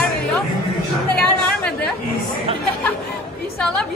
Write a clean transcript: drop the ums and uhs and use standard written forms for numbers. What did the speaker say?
Veriyor. Kimse yer vermedi. İnşallah.